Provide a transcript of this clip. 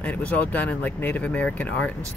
And it was all done in like Native American art and stuff.